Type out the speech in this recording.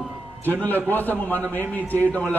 జనుల కోసము మనమేమీ చేయటం.